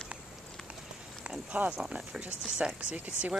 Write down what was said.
And pause on it for just a sec so you can see where.